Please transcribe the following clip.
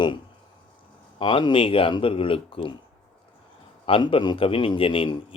ஆன்மீக அன்பர்களுக்கும் அன்பன் கவிநெஞ்சனின்.